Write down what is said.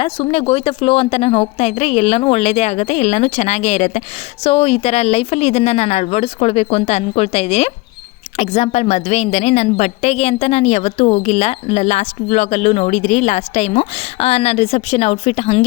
ಸುಮ್ಮನೆ go with the flow ಅಂತ ನಾನು ಹೋಗ್ತಾ ಇದ್ದರೆ ಎಲ್ಲನೂ ಒಳ್ಳೆಯದೇ ಆಗುತ್ತೆ, ಎಲ್ಲನೂ ಚೆನ್ನಾಗೇ ಇರುತ್ತೆ. ಸೊ ಈ ಥರ ಲೈಫಲ್ಲಿ ಇದನ್ನು ನಾನು ಅಳವಡಿಸ್ಕೊಳ್ಬೇಕು ಅಂತ ಅಂದ್ಕೊಳ್ತಾ ಇದ್ದೀನಿ. ಎಕ್ಸಾಂಪಲ್, ಮದುವೆಯಿಂದನೇ ನನ್ನ ಬಟ್ಟೆಗೆ ಅಂತ ನಾನು ಯಾವತ್ತೂ ಹೋಗಿಲ್ಲ. ಲಾಸ್ಟ್ ವ್ಲಾಗಲ್ಲೂ ನೋಡಿದ್ರಿ, ಲಾಸ್ಟ್ ಟೈಮು ನಾನು ರಿಸೆಪ್ಷನ್ ಔಟ್ಫಿಟ್ ಹಾಗೆ.